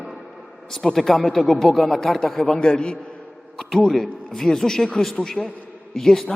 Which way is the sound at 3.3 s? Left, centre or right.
Centre.